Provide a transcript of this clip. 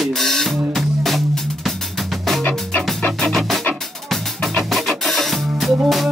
Feeling this. The